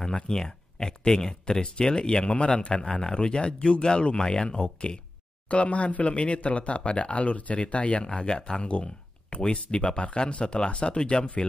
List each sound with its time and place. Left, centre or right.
0.0 s speech: centre
5.5 s speech: left